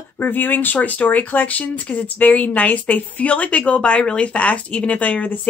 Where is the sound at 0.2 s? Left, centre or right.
Left.